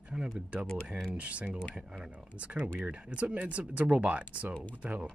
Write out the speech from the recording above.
Kind of a double hinge, single hinge. I don't know. It's kind of weird. It's a robot, so what the hell?